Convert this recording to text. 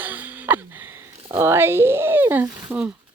โอ้ย